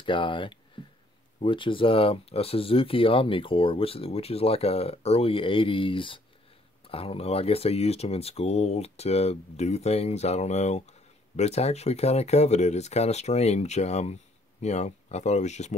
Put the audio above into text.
Guy, which is a Suzuki Omnichord, which is like a early 80s. I don't know. I guess they used them in school to do things. I don't know. But it's actually kind of coveted. It's kind of strange. You know, I thought it was just